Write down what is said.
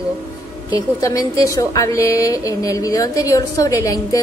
Que justamente yo hablé en el video anterior sobre la